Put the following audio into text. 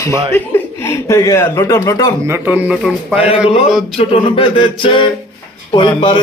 ভাই। Norton Norton Norton Norton পায়রাগুলো জোটন বেঁধেছে ওই পারে।